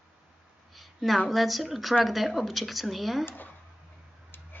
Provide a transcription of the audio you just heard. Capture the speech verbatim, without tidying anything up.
Now let's drag the objects in here.